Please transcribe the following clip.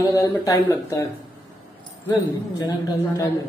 दाल में टाइम लगता है ना, चना की दाल में टाइम।